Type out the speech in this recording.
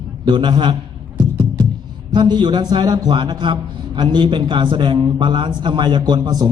ดูนะฮะ ท่านที่อยู่ด้านซ้ายด้านขวานะครับ อันนี้เป็นการแสดง balance มายากลผสม